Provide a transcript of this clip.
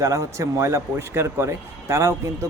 যারা হচ্ছে ময়লা পরিষ্কার করে তারাও কিন্তু।